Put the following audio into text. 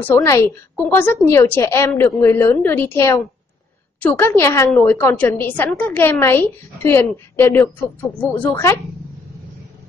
Số này cũng có rất nhiều trẻ em được người lớn đưa đi theo. Chủ các nhà hàng nổi còn chuẩn bị sẵn các ghe máy, thuyền để được phục vụ du khách.